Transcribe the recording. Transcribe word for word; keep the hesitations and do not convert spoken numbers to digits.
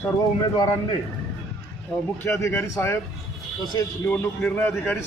सर्व उमेदवारांनी अ, मुख्य अधिकारी साहेब तसेच निवडणूक निर्णय अधिकारी.